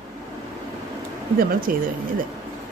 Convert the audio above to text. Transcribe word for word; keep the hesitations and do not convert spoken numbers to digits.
ഇത് നമ്മൾ ചെയ്ത് കഴിഞ്ഞത്.